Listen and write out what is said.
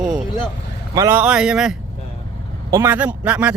มารออ้อยใช่ไหม ผมมาตั้งมา